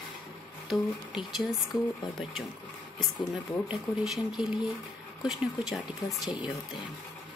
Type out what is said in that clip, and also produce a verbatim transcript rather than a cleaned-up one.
तो टीचर्स को और बच्चों को स्कूल में बोर्ड डेकोरेशन के लिए कुछ ना कुछ आर्टिकल्स चाहिए होते हैं।